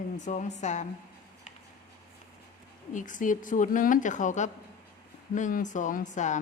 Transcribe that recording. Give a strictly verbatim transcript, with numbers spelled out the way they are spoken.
หนึ่งสองสาม อีกสูตรสูตรหนึ่งมันจะเข้ากับ หนึ่งสองสาม